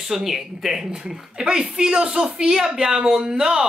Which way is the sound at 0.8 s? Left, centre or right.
Right.